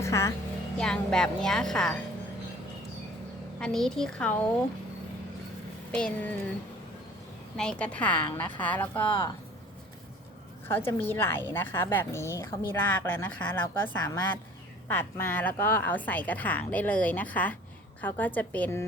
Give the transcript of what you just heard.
คะ อย่างแบบนี้ค่ะ อันนี้ที่เขา เป็น ในกระถางนะคะ แล้วก็ เขาจะมีไหลนะคะ แบบนี้เขามีรากแล้วนะคะ เราก็สามารถตัดมาแล้วก็เอาใส่กระถางได้เลยนะคะ เขาก็จะเป็น